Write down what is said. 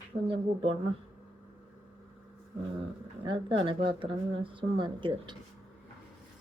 கொஞ்சம் கூட்டணுமா? அதுதானே பாத்திரம் சும்மா நிற்கிறது.